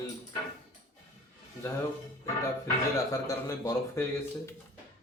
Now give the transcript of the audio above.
যাই হোক, এটা ফ্রিজে রাখার কারণে বরফ হয়ে গেছে।